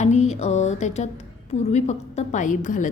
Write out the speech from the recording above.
आणि त्याच्यात पूर्वी फक्त पाईप घालत.